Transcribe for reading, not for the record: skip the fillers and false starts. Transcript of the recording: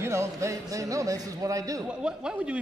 They know this is what I do. Why would you